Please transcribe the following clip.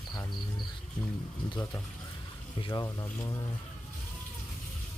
Phan do tao do nó mua.